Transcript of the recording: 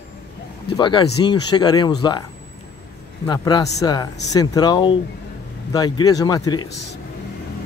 Devagarzinho chegaremos lá, na Praça Central da Igreja Matriz.